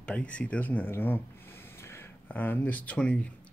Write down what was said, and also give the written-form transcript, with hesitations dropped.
Bassy, doesn't it, as well? And this 20.